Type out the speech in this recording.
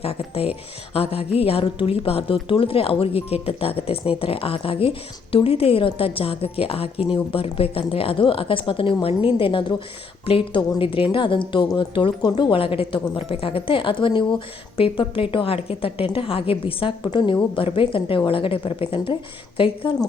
ಆಗುತ್ತೆ. ಹಾಗಾಗಿ ಯಾರು ತುಳಿಬಾರ್ದು, ತುಳಿದ್ರೆ ಅವರಿಗೆ ಕೆಟ್ಟದ್ದಾಗುತ್ತೆ ಸ್ನೇಹಿತರೆ. ಹಾಗಾಗಿ ತುಳಿದೇ ಇರೋಂಥ ಜಾಗಕ್ಕೆ ಹಾಕಿ ನೀವು ಬರಬೇಕಂದ್ರೆ, ಅದು ಅಕಸ್ಮಾತ್ ನೀವು ಮಣ್ಣಿಂದ ಏನಾದರೂ ಪ್ಲೇಟ್ ತೊಗೊಂಡಿದ್ರಿ ಅಂದರೆ ಅದನ್ನು ತೊಳ್ಕೊಂಡು ಒಳಗಡೆ ತೊಗೊಂಬರ್ಬೇಕಾಗತ್ತೆ. ಅಥವಾ ನೀವು ಪೇಪರ್ ಪ್ಲೇಟು, ಅಡಿಕೆ ತಟ್ಟೆ ಅಂದರೆ ಹಾಗೆ ಬಿಸಾಕ್ಬಿಟ್ಟು ನೀವು ಬರಬೇಕಂದ್ರೆ, ಒಳಗಡೆ ಬರಬೇಕಂದ್ರೆ ಕೈಕಾಲು.